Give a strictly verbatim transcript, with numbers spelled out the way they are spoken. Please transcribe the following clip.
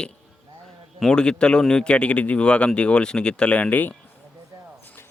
మూడు గిత్తలు new category విభాగం దిగవలసిన గిత్తలే అండి.